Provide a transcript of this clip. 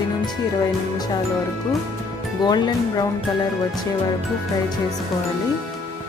నుంచి 20 నిమిషాల వరకు golden brown colour వచ్చే వరకు ఫ్రై చేసుకోవాలి.